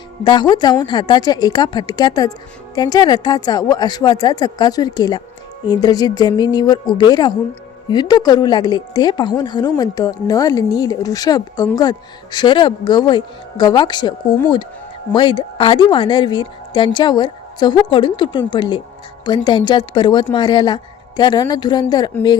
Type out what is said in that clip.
धावत जाऊन हाताच्या एका फटक्यातच त्यांच्या रथाचा व अश्वाचा चक्काचूर केला. इंद्रजित जमिनीवर उभे राहून युद्ध करू लागले. ते पाहून हनुमंत, नल, नील, ऋषभ, अंगद, शरभ, गवय, गवाक्ष, कुमुद, मैद आदी वानरवीर त्यांच्यावर चहूकडून तुटून पडले. पण त्यांच्याच पर्वतमाऱ्याला त्या रणधुरंधर मेघ.